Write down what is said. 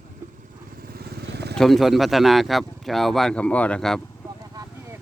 ชุมชนพัฒนาครับ ชาวบ้านคำอ้อนะครับ